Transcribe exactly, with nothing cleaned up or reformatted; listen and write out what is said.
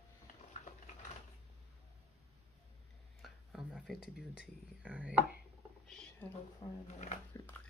On my Fenty Beauty eye shadow primer.